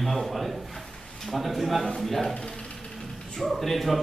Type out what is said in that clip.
Voz, ¿vale? ¿Cuántas plumas? Mirad. Tres.